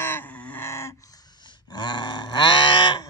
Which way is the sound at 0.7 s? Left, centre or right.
Left.